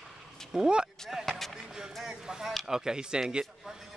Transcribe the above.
What? Okay, he's saying get.